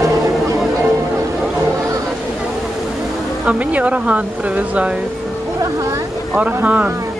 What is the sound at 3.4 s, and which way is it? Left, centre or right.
Speech, centre.